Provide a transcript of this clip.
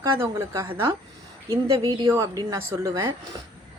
பார்க்காதவங்களுக்காக தான் இந்த வீடியோ அப்படின்னு நான் சொல்லுவேன்.